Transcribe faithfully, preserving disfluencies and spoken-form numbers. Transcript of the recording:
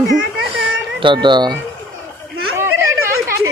Tata.